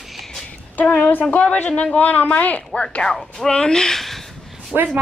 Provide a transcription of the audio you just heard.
Throwing away some garbage and then going on my workout run with my.